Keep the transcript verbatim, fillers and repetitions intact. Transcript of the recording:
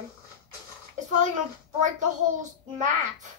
It's probably gonna break the whole map.